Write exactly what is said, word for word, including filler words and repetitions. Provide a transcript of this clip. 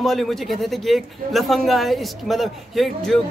वाले मुझे कहते थे कि एक लफंगा है, इस मतलब ये जो।